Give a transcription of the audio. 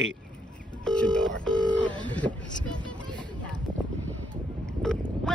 Shadar.